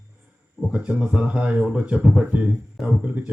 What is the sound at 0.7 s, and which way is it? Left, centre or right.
Speech, centre.